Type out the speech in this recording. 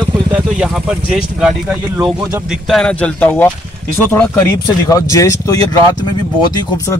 खुलता है तो यहाँ पर जेस्ट गाड़ी का ये लोगो जब दिखता है ना जलता हुआ, इसको थोड़ा करीब से दिखाओ जेस्ट, तो ये रात में भी बहुत ही खूबसूरत।